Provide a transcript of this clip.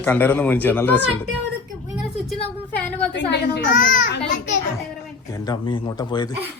കണ്ടേരൊന്ന് മേടിച്ചാ നല്ല രസമുണ്ട്. ഇങ്ങനെ സ്വിച്ച് നോക്കുമ്പോ ഫാൻ പോലത്തെ സാധനം. എന്റെ അമ്മ എങ്ങോട്ടാ പോയത്?